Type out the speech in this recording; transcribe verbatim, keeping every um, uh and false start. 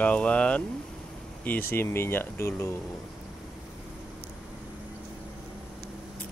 Kawan, isi minyak dulu.